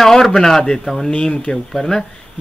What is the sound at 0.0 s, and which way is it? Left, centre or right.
Speech, centre.